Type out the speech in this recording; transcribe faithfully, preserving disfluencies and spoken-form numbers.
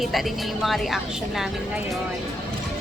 Kita din niyo yung mga reaction namin ngayon.